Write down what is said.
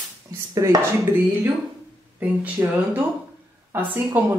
Spray de brilho, penteando, assim como